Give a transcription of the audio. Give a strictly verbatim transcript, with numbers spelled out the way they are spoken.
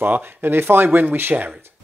bar, and if I win, we share it.